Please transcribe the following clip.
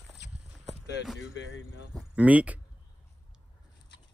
That Newberry milk. Meek.